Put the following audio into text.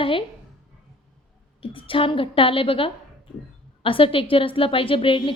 आहे. किती छान घट्ट आलं आहे बघा. असं टेक्चर असलं पाहिजे ब्रेडने.